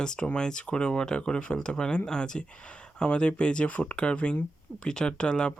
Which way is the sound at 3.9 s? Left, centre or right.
Left.